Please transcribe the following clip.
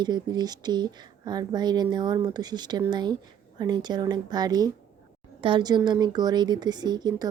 বৃষ্টি আর বাইরে নেওয়ার মতো সিস্টেম নাই, ফার্নিচার অনেক ভারী, তার জন্য আমি ঘরেই দিতেছি। কিন্তু।